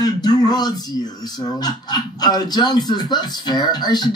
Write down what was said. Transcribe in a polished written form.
Well, it's you, so. John says, that's fair. I should